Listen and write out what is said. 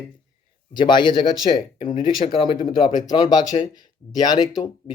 જે બાહ્ય જગત છે એનું નિરીક્ષણ કરવા માટે મિત્રો આપણે ત્રણ ભાગ છે. ધ્યાન એક તો.